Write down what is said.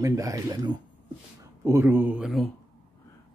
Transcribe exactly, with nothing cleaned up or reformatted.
Dahil ano, puro ano,